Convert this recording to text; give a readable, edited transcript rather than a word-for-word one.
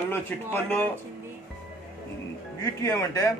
పళ్ళు చిట్టుపళ్ళు. బ్యూటీ ఏమంటే.